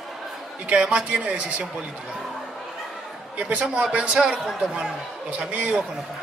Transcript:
Y que además tiene decisión política. Y empezamos a pensar junto con los amigos, con los compañeros.